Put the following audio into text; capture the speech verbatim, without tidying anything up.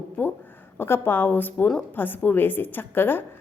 ఉప్పు, ఒక పావు స్పూను పసుపు వేసి చక్కగా.